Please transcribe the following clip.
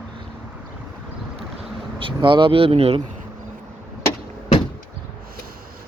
Şimdi arabaya biniyorum.